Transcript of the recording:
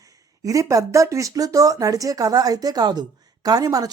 ఇది పెద్ద ట్విస్టులతో నడిచే కథ అయితే కాదు, కానీ మన.